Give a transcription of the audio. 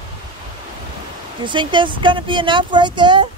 Do you think this is going to be enough right there?